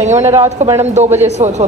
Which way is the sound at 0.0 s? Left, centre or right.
Right.